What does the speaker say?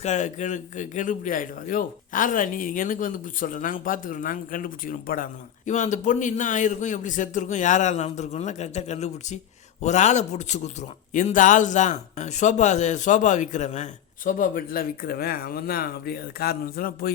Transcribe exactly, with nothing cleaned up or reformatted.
க கெடு கெ- கெடுபிடி ஆகிடுவான். யோ யாரா நீ, எனக்கு வந்து பிடிச்சி சொல்கிற, நாங்கள் பார்த்துக்குறோம், நாங்கள் கண்டுபிடிச்சிக்கிறோம் போடான்னு. இவன் அந்த பொண்ணு என்ன ஆயிருக்கும், எப்படி செத்துருக்கும், யாரால் நடந்திருக்கும்லாம் கரெக்டாக கண்டுபிடிச்சி ஒரு ஆளை பிடிச்சி கொடுத்துருவான். இந்த ஆள் தான் சோபா சோபா விற்கிறவன், சோபா பெட்லாம் விற்கிறவன் அவன் தான் அப்படி அது காரணம்லாம் போய்.